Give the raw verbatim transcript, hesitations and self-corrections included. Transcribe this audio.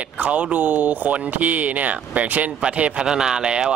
เขาดูคนที่เนี่ยอย่างเช่นประเทศพัฒนาแล้ว